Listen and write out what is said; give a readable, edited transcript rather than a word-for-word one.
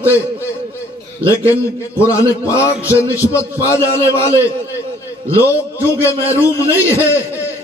लेकिन कुरान पाक से निस्बत पा जाने वाले लोग चूंकि महरूम नहीं है।